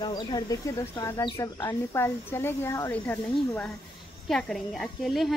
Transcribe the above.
उधर देखिए दोस्तों आंगन सब नेपाल चले गया है और इधर नहीं हुआ है। क्या करेंगे, अकेले हैं।